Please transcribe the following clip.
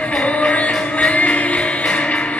Pouring rain.